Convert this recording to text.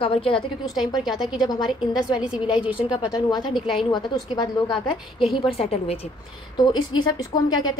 Cover किया जाता है, क्योंकि उस टाइम पर क्या था कि जब हमारे Indus valley civilisation का पतन हुआ था, डिक्लाइन हुआ था, तो उसके बाद लोग आकर यहीं पर सेटल हुए थे। तो इस ये सब इसको हम क्या कहते हैं?